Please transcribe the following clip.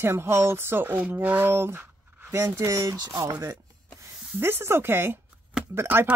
Tim Holtz, So Old World, vintage, all of it. This is okay, but I